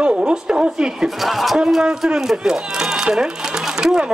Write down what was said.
を下ろしてほしいって懇願するんですよ。でね、今日は。